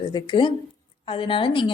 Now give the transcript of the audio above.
இதுக்கு. அதனால நீங்கள்.